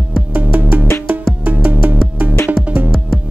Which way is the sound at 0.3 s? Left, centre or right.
Right.